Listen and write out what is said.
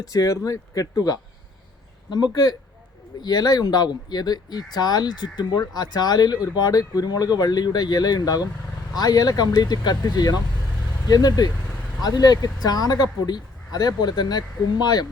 ചേർന്ന് കെട്ടുക. നമുക്ക് ഇലയുണ്ടാകും. ഏത് ഈ ചാലിൽ ചുറ്റുമ്പോൾ ആ ചാലിൽ ഒരുപാട് കുരുമുളക് വള്ളിയുടെ ഇലയുണ്ടാകും. ആ ഇല കംപ്ലീറ്റ് കട്ട് ചെയ്യണം. എന്നിട്ട് അതിലേക്ക് ചാണകപ്പൊടി, അതേപോലെ തന്നെ കുമ്മായം.